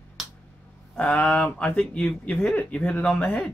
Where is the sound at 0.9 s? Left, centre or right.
Centre.